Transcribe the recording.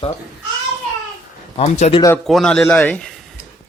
आमच्या तिकडं कोण आलेला आहे?